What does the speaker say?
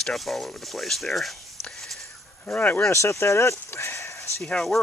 Up all over the place there. All right, we're going to set that up, see how it works.